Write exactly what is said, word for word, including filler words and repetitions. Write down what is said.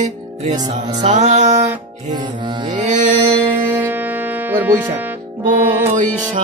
রে সা সা হে রে। এবার বৈশাখ, বৈশাখ।